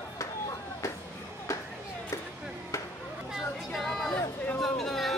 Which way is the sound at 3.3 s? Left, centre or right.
Centre.